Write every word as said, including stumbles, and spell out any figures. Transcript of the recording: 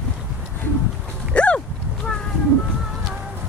Ooh.